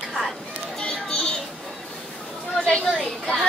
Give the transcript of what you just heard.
看滴滴，因为在这里。